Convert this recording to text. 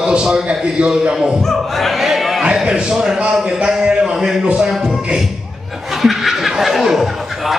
¿Cuántos saben que aquí Dios lo llamó? Hay personas, hermano, que están en el evangelio y no saben por qué. Seguro.